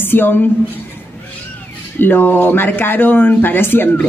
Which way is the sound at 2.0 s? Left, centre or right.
Left.